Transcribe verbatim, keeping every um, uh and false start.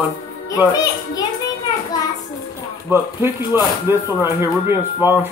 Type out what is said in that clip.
Give But me, give me my glasses back. But pick you up this one right here. We're being sponsored.